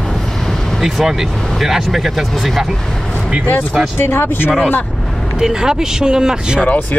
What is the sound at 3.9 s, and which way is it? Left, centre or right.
Speech, left.